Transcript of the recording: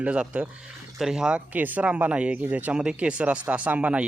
जातं. तर ह्या केसर आंबा नाही आहे की ज्याच्यामध्ये केसर असतं असा आंबा नाही.